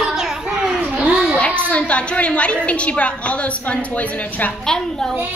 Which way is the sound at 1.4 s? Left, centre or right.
Left.